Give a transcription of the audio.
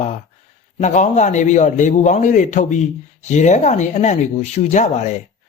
နှာခေါင်းကနေပြီးတော့လေပူပေါင်းလေးတွေထုတ်ပြီးရေထဲကနေအနံ့တွေကိုရှူကြပါတယ်။